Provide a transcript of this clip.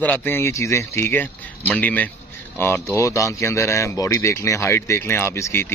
आते हैं ये चीज़ें, ठीक है, मंडी में। और दो दांत के अंदर है, बॉडी देख लें, हाइट देख लें आप इसकी।